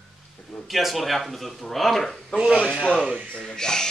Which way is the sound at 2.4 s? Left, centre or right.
Centre.